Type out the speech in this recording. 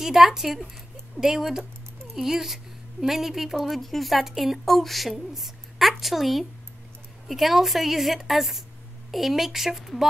See that? They would use, many people would use that in oceans. Actually, you can also use it as a makeshift bomb.